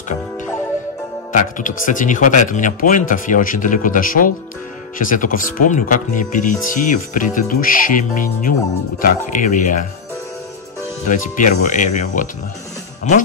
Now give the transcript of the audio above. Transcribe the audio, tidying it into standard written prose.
Так, тут, кстати, не хватает у меня поинтов, я очень далеко дошел. Сейчас я только вспомню, как мне перейти в предыдущее меню. Так, area. Давайте первую area, вот она. А можно